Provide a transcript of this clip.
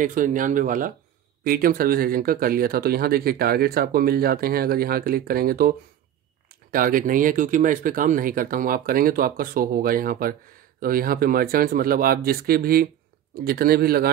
199 वाला Paytm service agent का कर लिया था। तो यहाँ देखिए टारगेट्स आपको मिल जाते हैं। अगर यहाँ क्लिक करेंगे तो टारगेट नहीं है क्योंकि मैं इस पर काम नहीं करता हूँ, आप करेंगे तो आपका शो होगा यहाँ पर। तो यहाँ पे मर्चेंट्स मतलब आप जिसके भी जितने भी लगाएं।